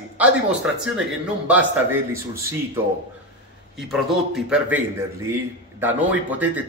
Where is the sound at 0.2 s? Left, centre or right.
Centre.